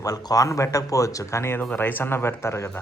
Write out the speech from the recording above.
వాళ్ళు కార్న్ పెట్టకపోవచ్చు, కానీ ఏదో ఒక రైస్ అన్నా పెడతారు కదా.